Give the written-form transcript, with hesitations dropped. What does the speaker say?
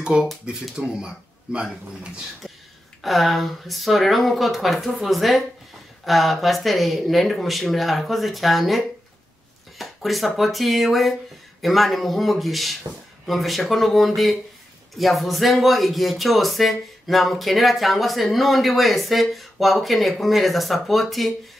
Ko bifite umumaro. Imana iguhe umugisha. So rero nk'uko twari tuvuze, pasiteri nari ndi kumushimira, arakoze cyane kuri support yiwe, Imana imuha umugisha. Mwumvishe ko n'ubundi yavuze ngo igihe cyose namukenera cyangwa se n'undi wese waba ukeneye kumuhereza support.